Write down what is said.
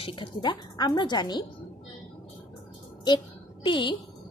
শিক্ষার্থীরা, আমরা জানি একটি